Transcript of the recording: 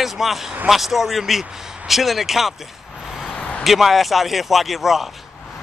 Here's my story of me chilling in Compton. Get my ass out of here before I get robbed.